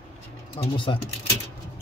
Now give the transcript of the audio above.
Vamos a